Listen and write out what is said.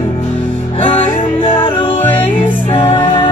I am not a wasteland.